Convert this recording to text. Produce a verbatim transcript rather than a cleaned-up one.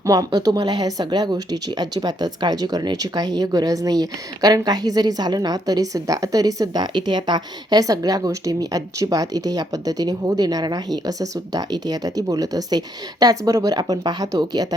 Maugham, तुम्हाला ह्या सगळ्या गोष्टीची अजिबातच काळजी करण्याची काही गरज नाही आहे, कारण काही जरी झालं ना तरीसुद्धा तरीसुद्धा इथे आता ह्या सगळ्या गोष्टी मी अजिबात इथे या पद्धतीने होऊ देणार नाही, असं सुद्धा इथे आता ती बोलत असते. त्याचबरोबर आपण पाहतो की आता.